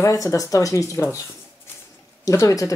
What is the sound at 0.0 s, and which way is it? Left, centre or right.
Speech, left.